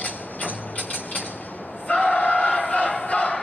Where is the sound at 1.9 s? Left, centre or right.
Left.